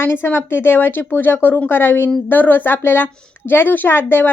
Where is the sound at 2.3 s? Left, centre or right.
Left.